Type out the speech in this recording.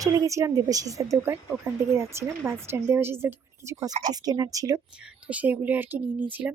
চলে গেছিলাম দেবাশিসদার দোকান, ওখান থেকে যাচ্ছিলাম বাস স্ট্যান্ড। দেবাশিসদার দোকানে কিছু কসমেটিক্স কেনার ছিল, তো সেইগুলো আর কি নিয়ে নিয়েছিলাম।